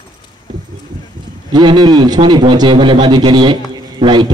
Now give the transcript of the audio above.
ये अनिल सोनी पहुंचे बल्लेबाजी के लिए राइट।